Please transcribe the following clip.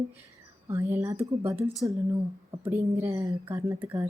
எல்லாத்துக்கும் பதில் சொல்லணும் அப்படிங்கிற காரணத்துக்காக.